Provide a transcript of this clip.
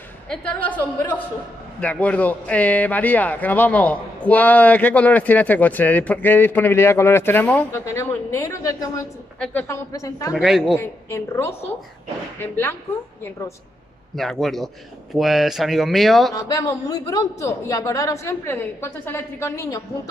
Esto es algo asombroso. De acuerdo. María, que nos vamos. ¿Qué colores tiene este coche? ¿Qué disponibilidad de colores tenemos? Lo tenemos en negro, que es el que estamos presentando. Me caigo. En rojo, en blanco y en rosa. De acuerdo. Pues amigos míos, nos vemos muy pronto y acordaros siempre de cocheseléctricosniños.